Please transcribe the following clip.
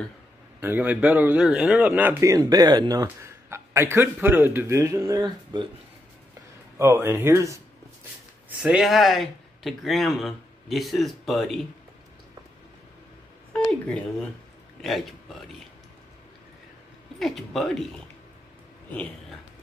And I got my bed over there. It ended up not being bad. Now, I could put a division there, but... Oh, and here's... Say hi to Grandma. This is Buddy. Hi, Grandma. That's Buddy. That's Buddy. Yeah.